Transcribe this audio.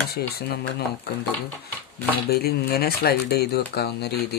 ശേഷം നമ്മൾ നോക്കേണ്ടത് മൊബൈൽ ഇങ്ങനെ സ്ലൈഡ് ചെയ്ത് വെക്കാവുന്ന രീതിയിൽ.